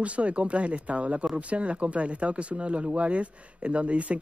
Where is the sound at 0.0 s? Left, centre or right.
Right.